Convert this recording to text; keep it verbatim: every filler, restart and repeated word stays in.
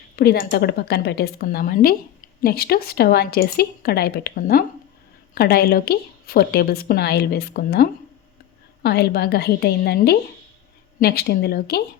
ఇప్పుడు ఇదంతా కూడా పక్కన పెట్టేసుకుందామండి. Next stove on చేసి కడాయి పెట్టుకుందాం. కడాయిలోకి four table spoon oil వేసుకుందాం. ఆయిల్ బాగా హీట్ అయిందండి. నెక్స్ట్ ఇందులోకి